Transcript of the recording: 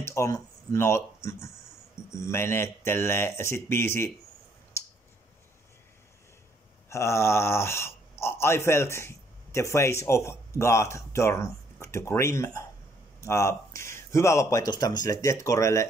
On no menettelee. Sitten biisi I Felt the Face of God Turn to Grim. Hyvä lopetus tämmöiselle deathcorelle.